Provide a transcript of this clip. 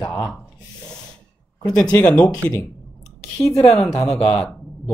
그랬더니 뒤에가 no kidding. kid라는 단어가.